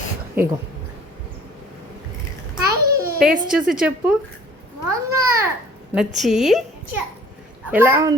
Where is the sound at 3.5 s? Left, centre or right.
Centre.